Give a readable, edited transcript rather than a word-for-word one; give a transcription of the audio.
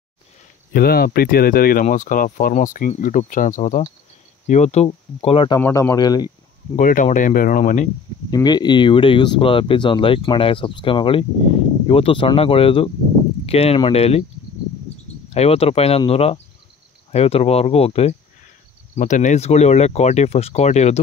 ಎಲ್ಲ ಪ್ರೀತಿಯ ರೈತರಿಗೆ ನಮಸ್ಕಾರ. Farmers king YouTube channel ಸ್ವಾಗತ. ಇವತ್ತು ಕೋಲಾರ ಟೊಮಾಟೊ ಮಾರ್ಕೆಟಲ್ಲಿ ಗೋಳಿ ಟೊಮಾಟೊ ಏನು ಬೆಲೆ ನೋಡೋಣ ಬನ್ನಿ. ನಿಮಗೆ ಈ ವಿಡಿಯೋ ಯೂಸ್ಫುಲ್ ಆದ ಪ್ಲೀಸ್ ಒಂದು ಲೈಕ್ ಮಾಡಿ, ಹಾಗೆ ಸಬ್ಸ್ಕ್ರೈಬ್ ಮಾಡ್ಕೊಳ್ಳಿ. ಇವತ್ತು ಸಣ್ಣ ಗೋಳಿಯೋದು KNN ಮಂಡಿಯಲ್ಲಿ 50 ರೂಪಾಯಿಂದ 150 ರೂಪಾಯಿವರೆಗೂ ಹೋಗ್ತದೆ. ಮತ್ತು ನೈಸ್ ಗೋಳಿ ಒಳ್ಳೆ quality, first quality ಇರೋದು.